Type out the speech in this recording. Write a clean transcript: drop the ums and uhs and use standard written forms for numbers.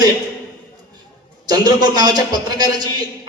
चंद्रकोर नावाच्या पत्रकाराची.